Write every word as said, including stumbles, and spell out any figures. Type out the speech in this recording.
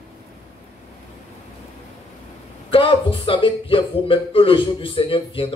Car vous savez bien vous-même que le jour du Seigneur viendra.